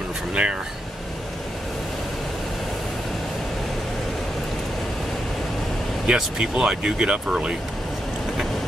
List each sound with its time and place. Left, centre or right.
0.3 s speech: centre
6.0 s speech: centre